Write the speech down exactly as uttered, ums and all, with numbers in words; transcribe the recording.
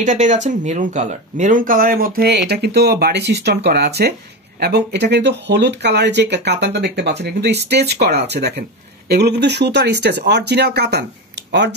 এটা পেয়ে যাচ্ছেন maroon colour. Maroon কালারের মধ্যে এটা কিন্তু বাড়ি সিস্টন করা আছে এবং এটা কিন্তু হলুদ কালারের যে কাতানটা দেখতে পাচ্ছেন, এটা কিন্তু স্টেচ করা আছে। দেখেন, এগুলো কিন্তু সুতার স্টেচ, অরিজিনাল কাতান।